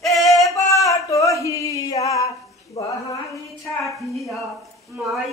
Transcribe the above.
ए बाटोहिया बहानी छठिया माई।